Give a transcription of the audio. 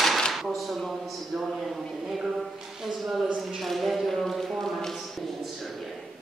Kosovo, Macedonia, and Montenegro, as well as in trilateral formats in Serbia.